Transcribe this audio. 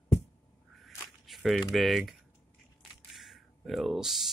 It's pretty big. Little.